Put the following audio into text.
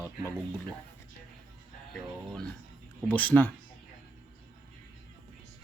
At magugulo. Yun. Ubos na.